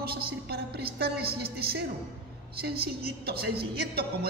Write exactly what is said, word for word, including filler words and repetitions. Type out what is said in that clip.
A hacer para prestarles si este es cero? Sencillito, sencillito, como